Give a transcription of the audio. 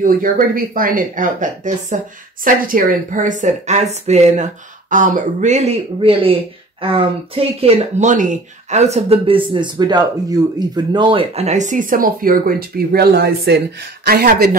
You're going to be finding out that this Sagittarian person has been really, really taking money out of the business without you even knowing. And I see some of you are going to be realizing, I have enough.